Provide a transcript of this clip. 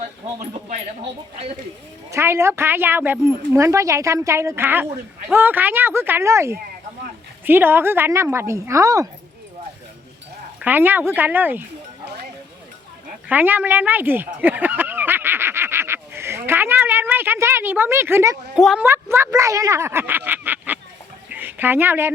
ห้องมันบ่ไปแล้ว ห้องบ่ไปเลย ชายเลิฟขายาวแบบเหมือนพ่อใหญ่ทำใจเลยขา เออ ขายาวคือกันเลย สีดอคือกันนำบัดนี้ เอ้า ขายาวคือกันเลย ขายาวมันแล่นไวติ ขายาวแล่นไว คันแท้นี่บ่มีขึ้นได้ ขวมวับวับเลยนั่นน่ะ ขายาวแล่น